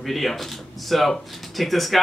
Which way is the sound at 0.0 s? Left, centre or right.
Centre.